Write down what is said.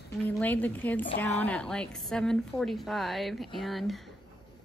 We laid the kids down at like 7:45 and